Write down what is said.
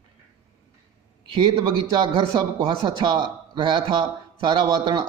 खेत, बगीचा, घर सब कुहासा छा रहा था। सारा वातावरण।